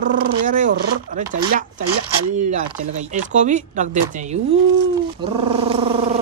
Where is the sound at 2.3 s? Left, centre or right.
Centre.